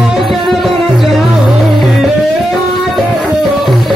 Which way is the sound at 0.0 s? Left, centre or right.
Centre.